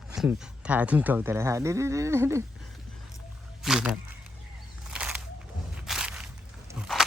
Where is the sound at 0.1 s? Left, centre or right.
Centre.